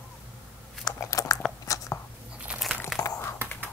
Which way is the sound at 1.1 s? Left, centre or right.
Left.